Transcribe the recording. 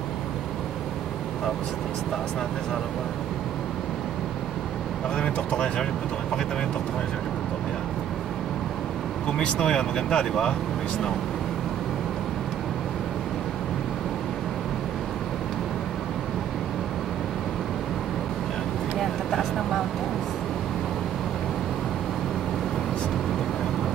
Tapos itong sa taas natin sa harapan. Pakita mo yung tuktok niya, sir, yung bundok. Pakita mo yung tuktok niya, sir, yung bundok. Ayan. Kung may snow yan, maganda, di ba? Kung may snow. Yan. Yan, tataas ng mountains.